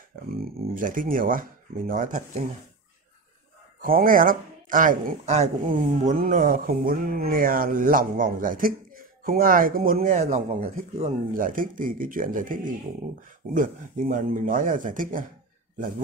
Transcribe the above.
Giải thích nhiều quá, mình nói thật chứ khó nghe lắm. Ai cũng muốn không muốn nghe lòng vòng giải thích, không ai có muốn nghe lòng vòng giải thích. Còn giải thích thì cái chuyện giải thích thì cũng được, nhưng mà mình nói là giải thích nha là.